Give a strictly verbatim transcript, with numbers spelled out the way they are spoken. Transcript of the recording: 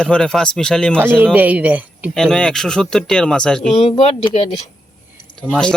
এরপরে পাঁচ মিশালি মাছ এনো একশো সত্তর টিয়ার মাছ আর কি। তো মাছ।